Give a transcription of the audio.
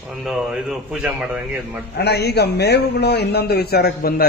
ಒಂದು ಇದು ಪೂಜೆ ಮಾಡ್ದಂಗೆ ಇದು ಮಾಡ್ತೀವಿ. ಅಣ್ಣ, ಈಗ ಮೇವುಗಳು ಇನ್ನೊಂದು ವಿಚಾರಕ್ಕೆ ಬಂದಾಗ.